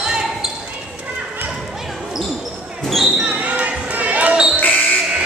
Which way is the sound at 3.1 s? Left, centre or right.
Right.